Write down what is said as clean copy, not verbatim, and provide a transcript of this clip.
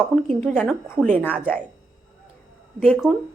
তখন কিন্তু যেন খুলে না যায়। দেখুন।